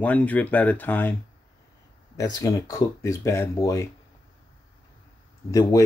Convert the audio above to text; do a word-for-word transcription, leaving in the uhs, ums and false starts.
One drip at a time. That's gonna cook this bad boy the way.